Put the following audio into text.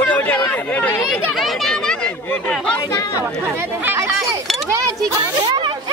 হ্যাঁ, ঠিক আছে।